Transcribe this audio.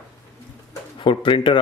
For printer